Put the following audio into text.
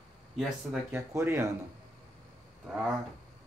E essa daqui é a coreana, tá?